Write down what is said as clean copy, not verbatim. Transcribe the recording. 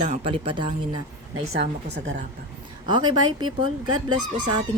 Ang palipadhangin na naisama ko sa garapa. Okay, bye people. God bless po sa ating.